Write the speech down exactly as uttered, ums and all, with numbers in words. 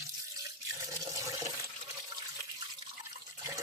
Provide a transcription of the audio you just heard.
(no speech)